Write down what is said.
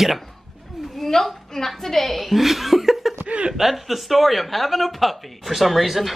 Get him. Nope, not today. That's the story of having a puppy. For some reason,